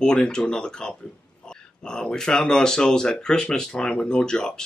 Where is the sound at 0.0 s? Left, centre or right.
Centre.